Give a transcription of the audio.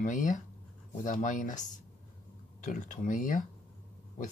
100 وده minus 300.